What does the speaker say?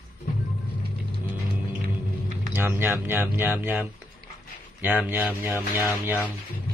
Nyam nyam nyam nyam nyam. Nyam nyam nyam nyam nyam.